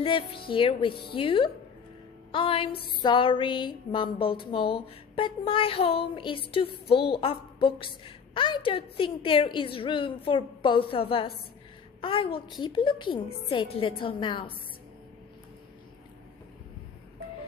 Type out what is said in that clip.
Live here with you? I'm sorry, mumbled Mole, but my home is too full of books. I don't think there is room for both of us. I will keep looking, said Little Mouse.